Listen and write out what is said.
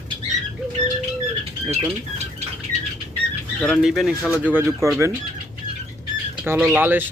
দেখুন, যারা নেবেন ইনশাল্লাহ যোগাযোগ করবেন। এটা হলো লালের।